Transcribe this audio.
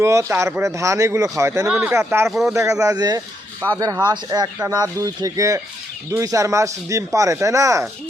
তারপরে ধান এগুলো খাওয়ায়, তাই না মনিকা? তারপরেও দেখা যায় যে তাদের হাঁস একটা না 2 থেকে 2-4 মাস ডিম পারে, তাই না?